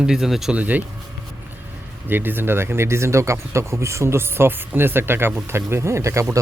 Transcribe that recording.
ডিজাইনে চলে যাই। যে ডিজাইনটা দেখেন, এই ডিজাইনটাও কাপড়টা খুবই সুন্দর সফটনেস একটা কাপড় থাকবে। হ্যাঁ, এটা কাপড়টা।